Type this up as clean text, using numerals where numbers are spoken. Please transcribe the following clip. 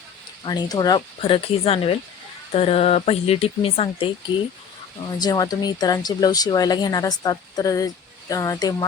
आणि थोडा फरकही जाणवेल. तर पहिली टीप मी सांगते की जेव्हा तुम्ही इतरांचे ब्लाऊज शिवायला घेणार असतात तर तेव्हा.